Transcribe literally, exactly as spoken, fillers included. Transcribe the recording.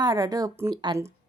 แล้วเด้ออัน